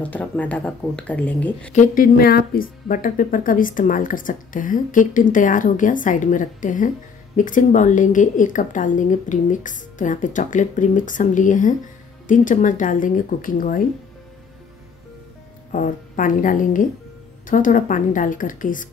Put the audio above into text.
तरफ मैदा का कोट कर लेंगे। केक टिन में आप इस बटर पेपर का भी इस्तेमाल कर सकते हैं। केक टिन तैयार हो गया, साइड में रखते हैं। मिक्सिंग बाउल लेंगे, 1 कप डाल देंगे प्रीमिक्स। तो यहाँ पे चॉकलेट प्रीमिक्स हम लिए हैं। 3 चम्मच डाल देंगे कुकिंग ऑयल और पानी डालेंगे। थोड़ा थोड़ा पानी डाल करके इस